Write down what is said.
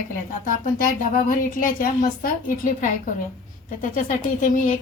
केल्यात. आता आपण त्या डबाभर इटल्याच्या मस्त इडली फ्राय करूया. तर त्याच्यासाठी इथे मी एक